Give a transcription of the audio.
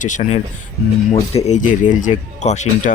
স্টেশনের মধ্যে এই যে রেল যে ক্রসিংটা।